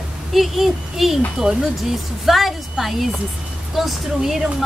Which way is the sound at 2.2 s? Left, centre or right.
Centre.